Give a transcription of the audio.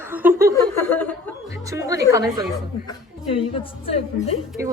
충분히 가능성 있어. 야, 이거 진짜 예쁜데? 이거.